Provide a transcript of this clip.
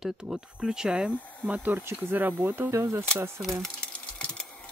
Это вот включаем. Моторчик заработал. Все, засасываем.